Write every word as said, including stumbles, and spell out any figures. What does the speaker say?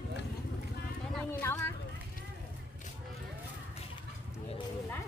Cái này nghìn nào hả?